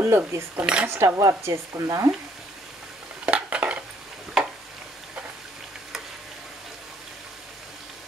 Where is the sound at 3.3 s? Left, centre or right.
Right.